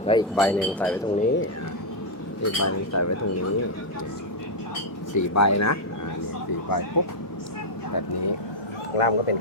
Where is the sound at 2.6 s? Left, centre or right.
Left.